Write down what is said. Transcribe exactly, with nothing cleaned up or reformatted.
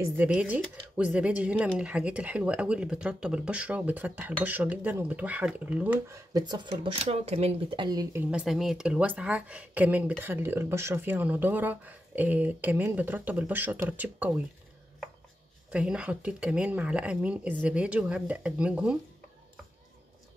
الزبادي. والزبادي هنا من الحاجات الحلوة قوي اللي بترطب البشرة وبتفتح البشرة جدا وبتوحد اللون، بتصفي البشرة، وكمان بتقلل المسامات الواسعة، كمان بتخلي البشرة فيها نضاره، آه كمان بترطب البشرة ترطيب قوي. فهنا حطيت كمان معلقه من الزبادي وهبدا ادمجهم.